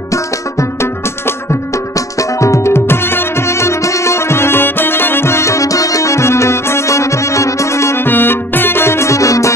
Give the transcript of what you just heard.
(no speech)